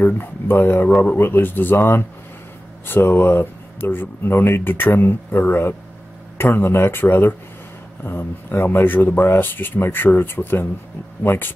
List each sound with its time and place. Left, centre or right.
0.0 s speech: left